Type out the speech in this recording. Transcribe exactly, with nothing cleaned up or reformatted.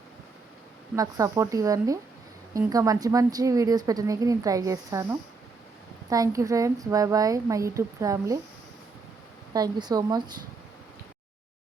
నాకు సపోర్ట్ ఇవ్వండి. ఇంకా మంచి మంచి వీడియోస్ పెట్టడానికి నేను ట్రై చేస్తాను. Thank you friends, bye bye my YouTube family. Thank you so much.